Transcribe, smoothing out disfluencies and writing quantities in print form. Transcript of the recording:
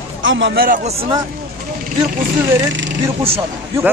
Ama meraklısına bir kuzu verin, bir kuş alın. Bir